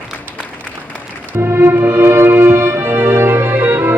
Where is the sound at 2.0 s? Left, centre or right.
Right.